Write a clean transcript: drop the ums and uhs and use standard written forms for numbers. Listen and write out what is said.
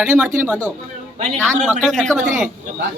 ಧರಣಿ ಮಾಡ್ತೀನಿ ಬಂದು. ನಾನು ಮಕ್ಕಳು ಕರ್ಕೊ ಬರ್ತೀನಿ.